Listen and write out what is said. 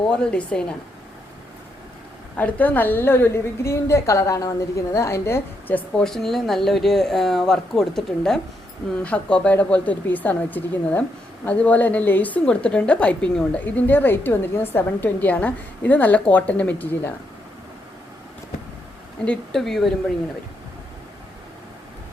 Floral ഡിസൈനാണ്. അടുത്തത് നല്ലൊരു ഒലിവ് ഗ്രീന്റെ കളറാണ് വന്നിരിക്കുന്നത്. അതിന്റെ ചെസ്റ്റ് പോർഷനിൽ നല്ലൊരു വർക്ക് കൊടുത്തിട്ടുണ്ട്. ഹക്കോബയുടെ പോലത്തെ ഒരു പീസാണ് വെച്ചിരിക്കുന്നത്. അതുപോലെ തന്നെ ലേസും കൊടുത്തിട്ടുണ്ട്, പൈപ്പിങ്ങും ഉണ്ട്. ഇതിന്റെ റേറ്റ് വന്നിരിക്കുന്നത് 720 ആണ്. ഇത് നല്ല കോട്ടന്റെ മെറ്റീരിയലാണ്. അതിന്റെ ഇട്ട് വ്യൂ വരുമ്പോഴിങ്ങനെ വരും.